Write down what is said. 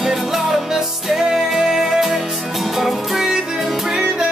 Made a lot of mistakes, but I'm breathing, breathing.